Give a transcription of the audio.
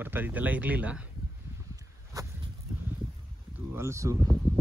ಬರ್ತದೆ, ಇದೆಲ್ಲ ಇರಲಿಲ್ಲ. ಇದು ಹಲಸು.